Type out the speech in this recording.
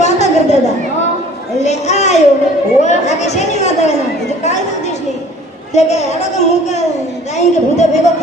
વાતા કરતા હતા. એટલે આ આયો. આ કે શેની વાત આવે? એટલે કાળ ચૌદશની. એટલે કે હેડો કે હું કે ગાયન કે ભૂતે ભેગો.